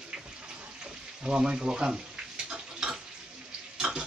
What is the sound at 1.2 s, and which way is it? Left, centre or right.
Speech, centre.